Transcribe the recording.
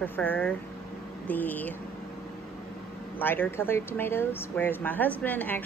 Prefer the lighter colored tomatoes, whereas my husband